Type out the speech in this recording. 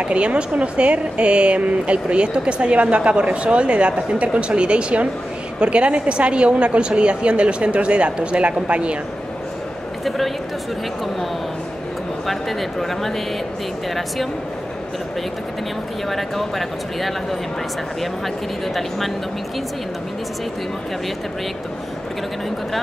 Queríamos conocer el proyecto que está llevando a cabo Repsol de Data Center Consolidation, porque era necesario una consolidación de los centros de datos de la compañía. Este proyecto surge como parte del programa de integración de los proyectos que teníamos que llevar a cabo para consolidar las dos empresas. Habíamos adquirido Talismán en 2015 y en 2016 tuvimos que abrir este proyecto porque lo que nos encontrábamos